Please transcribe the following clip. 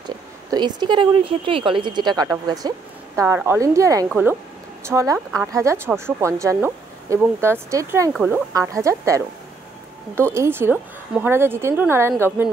তো এসটি ক্যাটাগরির ক্ষেত্রে এই কলেজের যেটা কাট অফ গেছে, তার all India rank হলো 6,08,655 এবং তার স্টেট র্যাঙ্ক হলো 8013। তো এই ছিল মহারাজা জিতেন্দ্র নারায়ণ গভর্নমেন্ট।